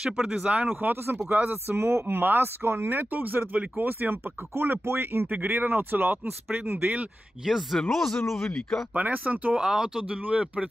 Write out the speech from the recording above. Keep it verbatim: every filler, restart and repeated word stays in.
Še pri dizajnu hotel sem pokazati samo masko, ne toliko zaradi velikosti, ampak kako lepo je integrirana v celoten sprednji del, je zelo, zelo velika. Pa ne samo to, avto deluje.